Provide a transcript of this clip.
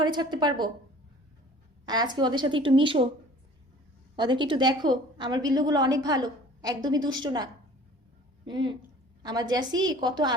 ঘরে ছাড়তে পারবো। আর আজকে ওদের সাথে একটু মিশো, ওদেরকে একটু দেখো। আমার বিল্লুগুলো অনেক ভালো, একদমই দুষ্ট না। আমার জ্যাসি কত।